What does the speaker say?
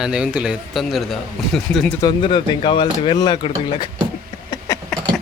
ಅಂದೆ ಉಂತುಲೆ ತೊಂದರೆದ ಉಂತು ತೊಂದರೆ ಎಂಕ್ ಅವು ಅಲ್ತ ಬೆಲ್ಲ ಕೊಡ್ತಿಲ್ಲ.